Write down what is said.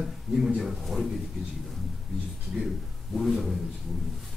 이 문제가 더 어렵게 느껴지기도 합니다. 미지수 두 개를 뭘로 잡아야 될지 모르니까.